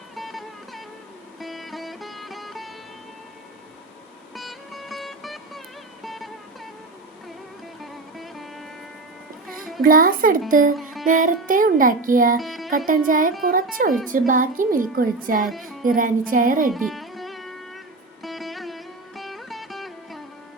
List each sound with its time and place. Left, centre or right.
0.2 s music: centre
4.4 s music: centre
7.8 s music: centre
9.8 s a woman's voice: right
12.4 s music: centre
12.7 s a woman's voice: right
15.4 s speech: centre
15.8 s a woman's voice: right
16.7 s music: centre